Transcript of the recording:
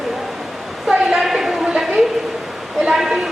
so ఇలాంటి భూములకి ఎలాంటి